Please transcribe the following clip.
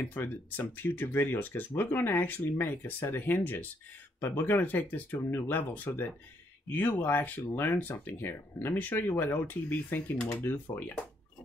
For some future videos, because we're going to actually make a set of hinges, but we're going to take this to a new level so that you will actually learn something here. Let me show you what OTB thinking will do for you.